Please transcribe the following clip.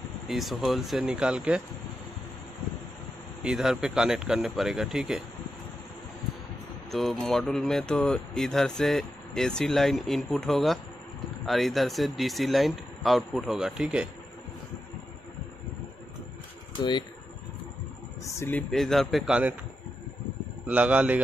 इस होल से निकाल के इधर पे कनेक्ट करने पड़ेगा, ठीक है। तो मॉड्यूल में तो इधर से AC line input होगा और इधर से DC line output होगा, ठीक है। तो एक स्लिप इधर पे कनेक्ट लगा लेगा।